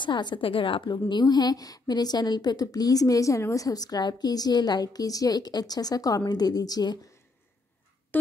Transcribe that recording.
साथ साथ अगर आप लोग न्यू हैं मेरे चैनल पे तो प्लीज़ मेरे चैनल को सब्सक्राइब कीजिए, लाइक कीजिए, एक अच्छा सा कमेंट दे दीजिए। तो।